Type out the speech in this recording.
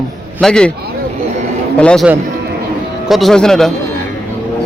নাকি ভালো আছেন? কত চাইছেন এটা?